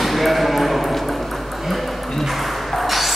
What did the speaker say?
Terzo.